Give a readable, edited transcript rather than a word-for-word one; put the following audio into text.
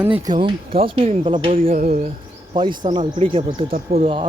மன்னிக்கவும், காஷ்மீரின் பல பகுதிகள் பாகிஸ்தானால் பிடிக்கப்பட்டு தற்போது.